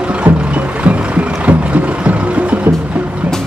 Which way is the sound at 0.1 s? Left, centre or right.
Right.